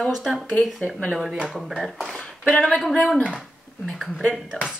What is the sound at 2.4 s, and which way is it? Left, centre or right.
Speech, left.